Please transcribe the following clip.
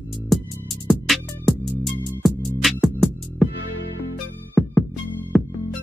(no speech)